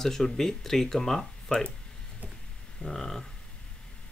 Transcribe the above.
Should be 3, 5.